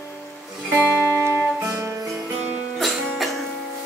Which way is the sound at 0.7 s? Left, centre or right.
Right.